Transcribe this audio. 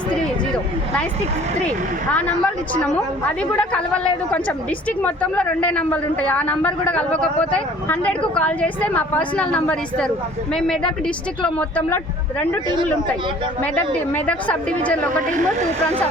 30 963 ఆ నంబర్లు ఇచ్చినాము. అది కూడా కలవలేదు. కొంచెం డిస్టిక్ మొత్తంలో రెండే నంబర్లు ఉంటాయి. ఆ నంబర్ కూడా కలవకపోతే 100కు కాల్ చేస్తే మా పర్సనల్ నంబర్ ఇస్తారు. మేము మెదక్ డిస్టిక్లో మొత్తంలో రెండు టీములు ఉంటాయి. మెదక్ సబ్ డివిజన్లో ఒక టీము, తూప్రాన్ సబ్.